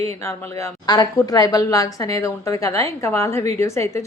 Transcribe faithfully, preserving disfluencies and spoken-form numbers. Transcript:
నార్మల్గా Araku tribal vlogs అనేది ఉంటది కదా, ఇంకా వాళ్ళ వీడియోస్ అయితే.